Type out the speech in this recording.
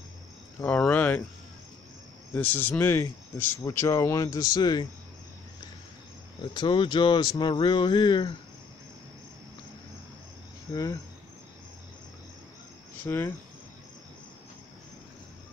Alright, this is me. This is what y'all wanted to see. I told y'all it's my real hair. See? See?